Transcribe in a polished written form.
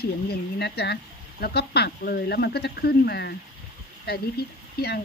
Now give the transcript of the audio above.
ฉียงอย่างนี้นะจ๊ะ แล้วก็ปักเลยแล้วมันก็จะขึ้นมา แต่นี่พี่อัง